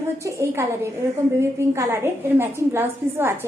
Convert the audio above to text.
হচ্ছে এই কালারের, এরকম বেবি পিঙ্ক কালারের, এর ম্যাচিং ব্লাউজ পিসও আছে।